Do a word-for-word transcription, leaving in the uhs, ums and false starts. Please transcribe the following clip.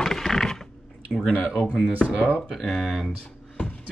We're gonna open this up and